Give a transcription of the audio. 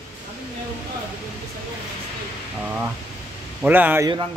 Kami meron pa, depende sa loob ng state. Ah. Wala, yun ang